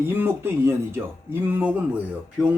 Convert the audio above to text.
인목도 인연이죠. 인목은 뭐예요?